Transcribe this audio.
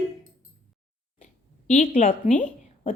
ఈ క్లాత్ని.